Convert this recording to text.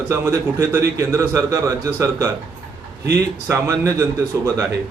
खर्चामध्ये कुठेतरी केंद्र सरकार, राज्य सरकार ही सामान्य जनतेसोबत आहे.